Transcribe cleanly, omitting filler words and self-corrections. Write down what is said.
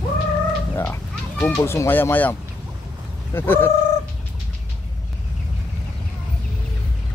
Ya, kumpul semua ayam-ayam.